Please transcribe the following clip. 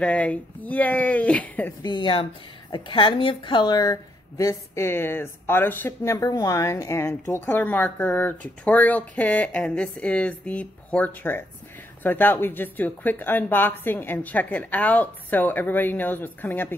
Today. Yay! The Academy of Color. This is Autoship number 1 and dual color marker tutorial kit, and this is the portraits. So I thought we'd just do a quick unboxing and check it out so everybody knows what's coming up.